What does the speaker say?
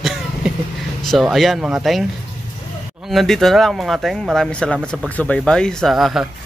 So ayan mga teng. Hanggang dito na lang mga teng. Maraming salamat sa pagsubaybay sa